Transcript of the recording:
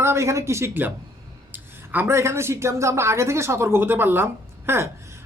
আমি এখানে কি শিখলাম? আমরা এখানে শিখলাম যে আমরা আগে থেকে সতর্ক হতে পারলাম, হ্যাঁ।